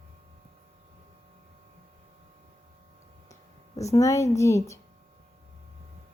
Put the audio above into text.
Знайдіть.